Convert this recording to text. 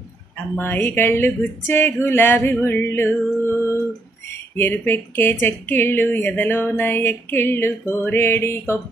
అమ్మాయి కళ్ళు గుచ్చే గులాబీ ముళ్ళు, ఎరుపెక్కే చెక్కిళ్ళు, ఎదలోన ఎక్కిళ్ళు, కోరేడి.